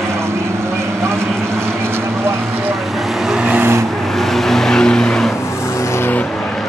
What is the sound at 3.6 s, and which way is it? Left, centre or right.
Vehicle, right.